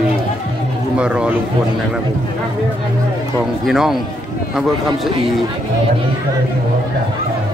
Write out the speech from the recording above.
ที่มารอลุงพลนะครับผม ของพี่น้อง อำเภอคำชะอี